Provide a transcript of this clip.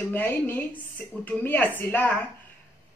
Tumaini hutumia silaha.